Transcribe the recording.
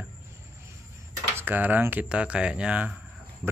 Sekarang kita kayaknya.